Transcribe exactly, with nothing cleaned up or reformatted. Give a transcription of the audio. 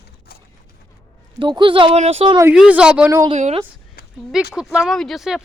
dokuz abone sonra yüz abone oluyoruz. Bir kutlama videosu yap.